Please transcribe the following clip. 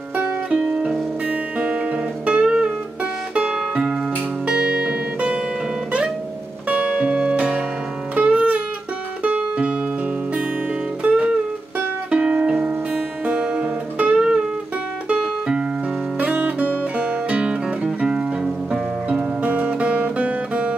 (no speech)